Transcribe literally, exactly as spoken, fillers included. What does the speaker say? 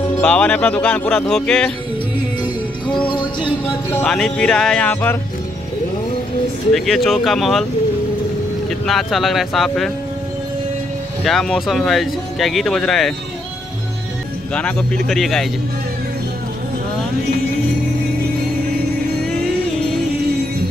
बाबा ने अपना दुकान पूरा धो के पानी पी रहा है यहाँ पर। देखिए चौक का माहौल कितना अच्छा लग रहा है, साफ है। क्या मौसम है भाई, क्या गीत बज रहा है, गाना को फील करिए गाइज।